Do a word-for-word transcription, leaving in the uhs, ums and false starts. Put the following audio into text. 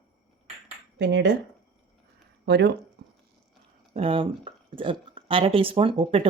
പിന്നീട് ഒരു അര ടീസ്പൂൺ ഉപ്പിട്ട്.